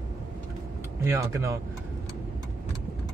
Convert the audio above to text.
Ja, genau.